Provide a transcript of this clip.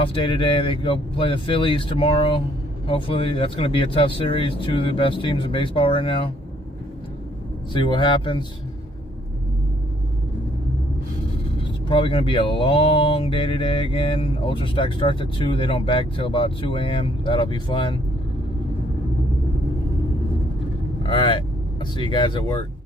Off day today. They go play the Phillies tomorrow. Hopefully, that's going to be a tough series. Two of the best teams in baseball right now. See what happens. It's probably going to be a long day today again. Ultrastack starts at 2. They don't back till about 2 a.m. That'll be fun. All right. I'll see you guys at work.